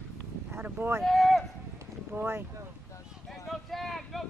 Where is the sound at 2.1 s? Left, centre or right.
Right.